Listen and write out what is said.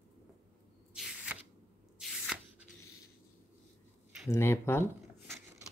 Nepal.